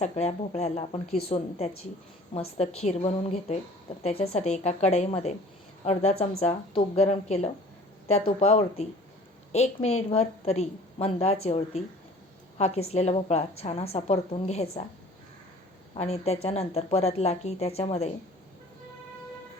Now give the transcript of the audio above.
सगळ्या भोपळ्याला आपण किसून त्याची मस्त खीर बनवून घेतो आहे. तर त्याच्यासाठी एका कढईमध्ये अर्धा चमचा तूप गरम केलं. त्या तुपावरती 1 मिनिटभर तरी मंद आचेवरती हा किसलेला भोपळा छान असा परतून घ्यायचा आणि त्याच्यानंतर परतला की त्याच्यामध्ये.